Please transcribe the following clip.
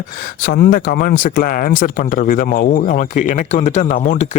So அந்த கமெண்ட்ஸுக்கெலாம் answer பண்ணுற விதமாகவும் எனக்கு வந்துட்டு அந்த அமௌண்ட்டுக்கு.